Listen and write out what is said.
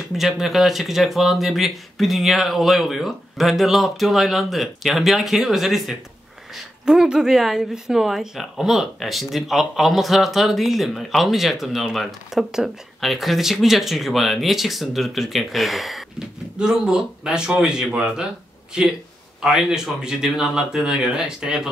Çıkmayacak mı, ne kadar çıkacak falan diye bir dünya olay oluyor. Ben de lap diye onaylandı. Yani bir an kendimi özel hissettim. Bu mudur yani bütün olay? Ya ama ya şimdi alma taraftarı değildim. Almayacaktım normalde. Tabii. Hani kredi çıkmayacak çünkü bana. Niye çıksın durup dururken kredi? Durum bu. Ben Xiaomi'ciyim bu arada. Ki aynı Xiaomi'ci demin anlattığına göre işte Apple.